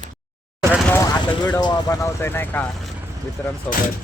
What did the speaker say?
मित्रांनो, आता व्हिडिओ बनवतोय नाही का मित्रांसोबत.